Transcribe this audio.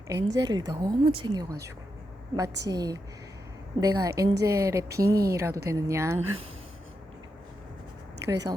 엔젤을 너무 챙겨가지고 마치 내가 엔젤의 빙의라도 되는 양. 그래서.